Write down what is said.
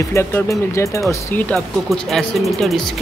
Reflector भी मिल जाता है और सीट आपको कुछ ऐसे मिलता है। और इसके